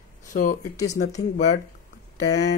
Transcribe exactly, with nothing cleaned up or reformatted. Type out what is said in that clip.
So it is nothing but tan.